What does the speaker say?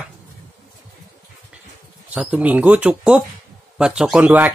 Satu minggu cukup buat sokon 2.